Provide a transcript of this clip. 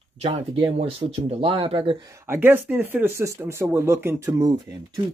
Jonathan Gannon want to switch him to linebacker. I guess didn't fit our system, so we're looking to move him.